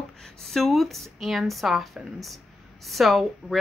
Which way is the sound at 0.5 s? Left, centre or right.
Centre.